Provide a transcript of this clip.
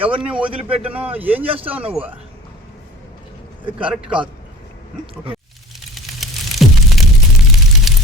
ఎవరిని వదిలిపెట్టను. ఏం చేస్తావు నువ్వు? అది కరెక్ట్ కాదు. ఓకే.